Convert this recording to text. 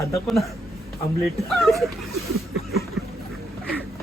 दाखव ना आमलेट.